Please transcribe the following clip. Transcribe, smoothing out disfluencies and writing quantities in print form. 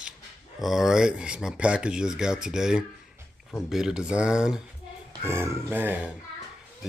All right, it's my package just got today from Bittydesign, and man,